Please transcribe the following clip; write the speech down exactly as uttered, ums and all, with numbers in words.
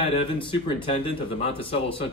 Matt Evans, Superintendent of the Monticello Central.